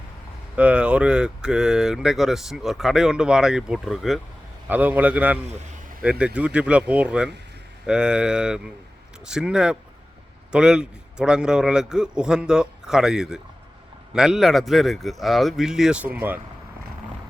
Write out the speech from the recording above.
இன்றைக்கு ஒரு கடை ஒன்று வாடகை போட்டிருக்கு. அதை உங்களுக்கு நான் என் யூடியூப்பில் போடுறேன். சின்ன தொழில் தொடங்குறவர்களுக்கு உகந்த கடை இது. நல்ல இடத்துல இருக்குது. அதாவது வில்லிய சுர்மான்.